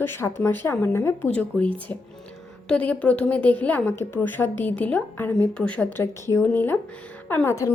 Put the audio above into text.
7 মাসে আমার নামে পুজো করিয়েছে। তো এদিকে প্রথমে দেখলে আমাকে প্রসাদ দিয়ে দিল, আর আমি প্রসাদটা খেয়েও নিলাম। আর মাথার